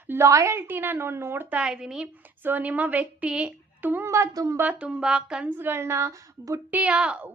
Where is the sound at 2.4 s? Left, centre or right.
Right.